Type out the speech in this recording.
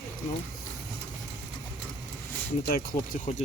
Ну. Не так, як хлопці ходять.